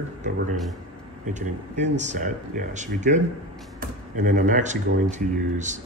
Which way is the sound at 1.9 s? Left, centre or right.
Right.